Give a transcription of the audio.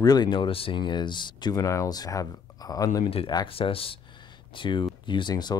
Really noticing is juveniles have unlimited access to using